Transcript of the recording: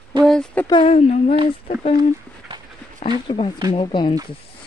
Where's the bone? Where's the bone? I have to buy some more bones.